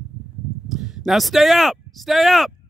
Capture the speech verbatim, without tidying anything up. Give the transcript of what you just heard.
Now stay up. Stay up.